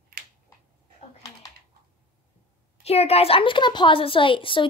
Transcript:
Okay. Here, guys, I'm just gonna pause it so we